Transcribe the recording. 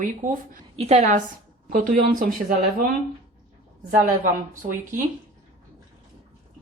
Słoików. I teraz gotującą się zalewą zalewam słoiki.